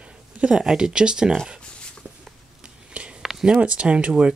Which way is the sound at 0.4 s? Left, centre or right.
Centre.